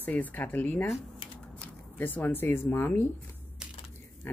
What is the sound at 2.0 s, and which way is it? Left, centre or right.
Speech, left.